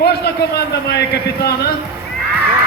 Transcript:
Кожна команда має капітана.